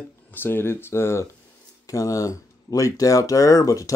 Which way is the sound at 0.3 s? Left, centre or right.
Left.